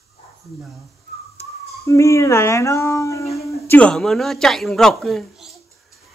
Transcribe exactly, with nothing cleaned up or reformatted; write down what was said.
Mi này nó chửa mà nó chạy rộc.